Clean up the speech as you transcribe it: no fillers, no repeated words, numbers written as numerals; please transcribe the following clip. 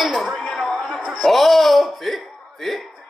Oh, see? See?